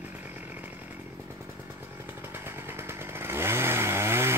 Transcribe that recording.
(no speech)